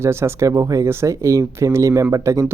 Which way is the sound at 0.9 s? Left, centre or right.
Right.